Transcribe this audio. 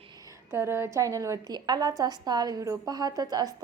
तर चॅनलवरती आलाच असताल, व्हिडिओ पाहतच असताल.